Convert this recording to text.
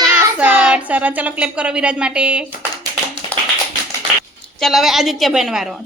66. સરસ. ચલો, ક્લેપ કરો વિરાજ માટે. ચલો, હવે આદિત્યભાઈ વારો.